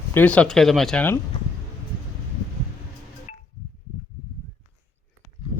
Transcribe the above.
Please subscribe my channel.